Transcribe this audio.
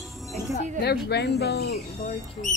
I can see They're rainbow lorikeets.